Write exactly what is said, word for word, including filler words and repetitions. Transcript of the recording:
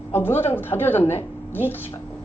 아, 문어장도 다 지워졌네. 이 씨발.